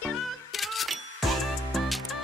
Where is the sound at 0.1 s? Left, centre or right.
Centre.